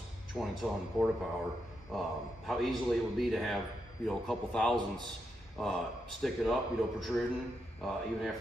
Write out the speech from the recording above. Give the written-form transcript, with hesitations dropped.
20-ton portapower, how easily it would be to have, you know, a couple thousands stick it up, you know, protruding, even after